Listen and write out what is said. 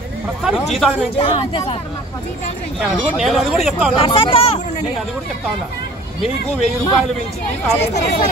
ప్రస్తుతానికి జీతాలు పెంచి నేను అది కూడా చెప్తా ఉన్నా, మీకు 1000 రూపాయలు పెంచింది 4.